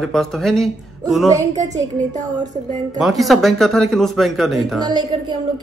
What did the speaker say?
पास तो है नहीं। तो उस बैंक का चेक नहीं था और सब बैंक का बाकी सब बैंक का था लेकिन उस बैंक का नहीं था। लेकर के हम लोग।